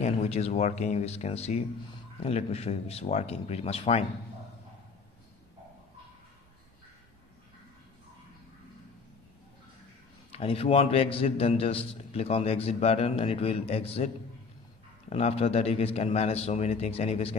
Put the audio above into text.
And which is working, you guys can see. And let me show you, it's working pretty much fine. And if you want to exit, then just click on the exit button and it will exit. And after that, you guys can manage so many things, and you guys can